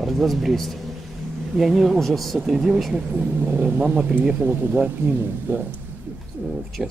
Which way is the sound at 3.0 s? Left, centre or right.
Right.